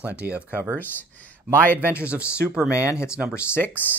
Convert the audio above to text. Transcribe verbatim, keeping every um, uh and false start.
Plenty of covers. My Adventures of Superman hits number six.